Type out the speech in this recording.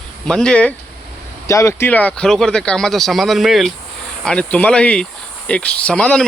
म्हणजे त्या व्यक्तीला खरोखर त्या कामाचं समाधान मिळेल आणि तुम्हालाही एक समाधान.